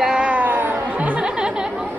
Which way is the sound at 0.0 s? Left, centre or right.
Centre.